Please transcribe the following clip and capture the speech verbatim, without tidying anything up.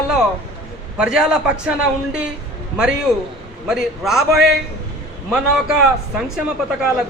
ప్రజల పక్షాన ఉండి మరియు మరి రాబోయే మన ఒక సంక్షేమ పథకాల.